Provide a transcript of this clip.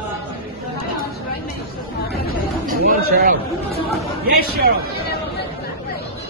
Come on, Cheryl. Yes, Cheryl.